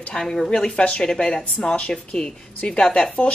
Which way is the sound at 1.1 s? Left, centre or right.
Centre.